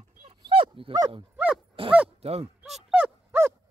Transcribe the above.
Nico, down. Down.